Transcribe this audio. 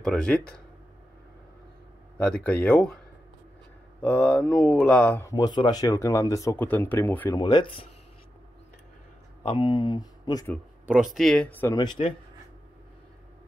Prăjit, adică eu. Nu l-a măsurat și el când l-am desfăcut în primul filmuleț. Am, nu știu, prostie se numește.